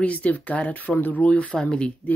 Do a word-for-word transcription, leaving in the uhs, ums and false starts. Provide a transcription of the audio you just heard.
They've gathered from the royal family. They